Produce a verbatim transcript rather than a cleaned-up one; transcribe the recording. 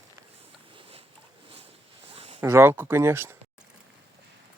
Жалко, конечно.